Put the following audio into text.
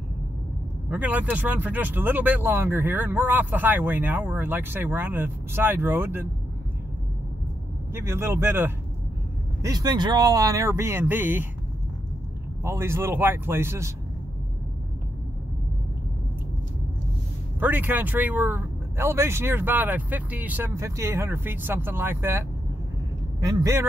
We're going to let this run for just a little bit longer here, and we're off the highway now. We're, like I say, we're on a side road. And give you a little bit of... These things are all on Airbnb. All these little white places. Pretty country. We're elevation here is about a 5,700, 5,800 feet, something like that. And being